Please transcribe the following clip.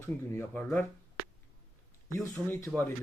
Günü yaparlar. Yıl sonu itibariyle.